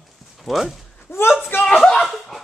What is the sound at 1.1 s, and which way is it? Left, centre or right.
Speech, left.